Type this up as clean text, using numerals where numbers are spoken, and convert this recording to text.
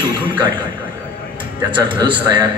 शोधून काढली, त्याचा रस तयार.